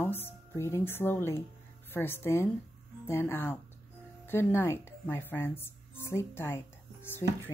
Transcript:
Breathing slowly, first in, then out. Good night, my friends. Sleep tight. Sweet dreams.